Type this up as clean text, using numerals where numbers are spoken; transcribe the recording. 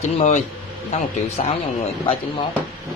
90, giá 1,6 triệu nha mọi người, 391.